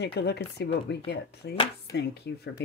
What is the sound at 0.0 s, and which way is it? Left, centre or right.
Speech, left.